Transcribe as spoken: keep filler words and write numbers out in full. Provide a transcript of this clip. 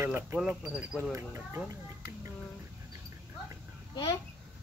De la cola, pues se cuelga de la cola. ¿Qué?